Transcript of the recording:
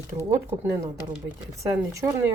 Откуп не треба робити. Це не чорний.